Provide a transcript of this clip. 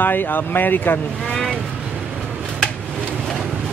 American.